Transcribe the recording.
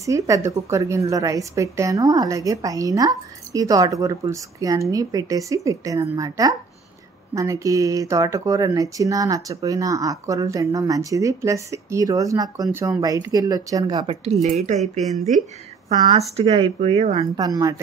పెద్ద కుక్కర్ గిన్నెలో రైస్ పెట్టాను. అలాగే పైన ఈ తోటకూర పులుసుకి అన్నీ పెట్టేసి పెట్టాను అనమాట. మనకి తోటకూర నచ్చినా నచ్చపోయినా ఆకుకూరలు తినడం మంచిది. ప్లస్ ఈరోజు నాకు కొంచెం బయటికి వెళ్ళి వచ్చాను కాబట్టి లేట్ అయిపోయింది. ఫాస్ట్గా అయిపోయే వంట అనమాట.